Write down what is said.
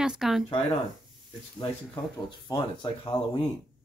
Mask on. Try it on. It's nice and comfortable. It's fun. It's like Halloween.